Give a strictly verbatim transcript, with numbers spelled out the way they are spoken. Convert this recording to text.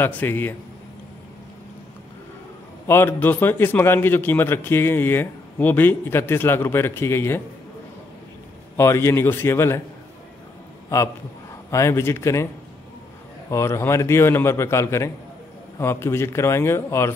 लाख से ही है। और दोस्तों इस मकान की जो कीमत रखी गई है वो भी इकतीस लाख रुपए रखी गई है और ये निगोशिएबल है। आप आएँ, विजिट करें और हमारे दिए हुए नंबर पर कॉल करें, हम आपकी विजिट करवाएंगे। और।